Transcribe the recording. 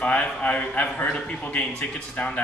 I've heard of people getting tickets down to.